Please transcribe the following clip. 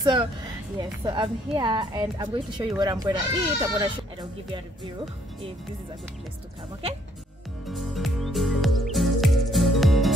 So yes, so I'm here and I'm going to show you what I'm going to eat. I'm going to show and I'll give you a review if this is a good place to come, okay?